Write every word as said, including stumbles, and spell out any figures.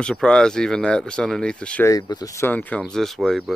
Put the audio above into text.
I'm surprised even that it's underneath the shade, but the sun comes this way. But